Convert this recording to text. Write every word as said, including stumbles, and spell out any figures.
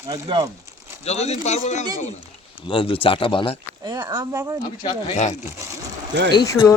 একদম। যতদিন পারবো না খাবো না। না, চাটা বানা। আমি চা খাই না। এই শুরু।